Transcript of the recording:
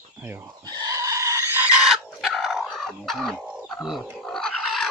Aywa.